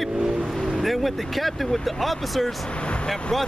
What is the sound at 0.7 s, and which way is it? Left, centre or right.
Speech, centre.